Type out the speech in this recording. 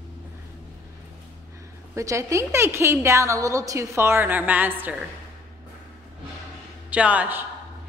Which I think they came down a little too far in our master. Josh.